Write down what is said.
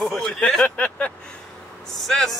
Folje. 6.